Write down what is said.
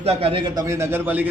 कार्यकर्ता म्हणजे नगरपालिकेत.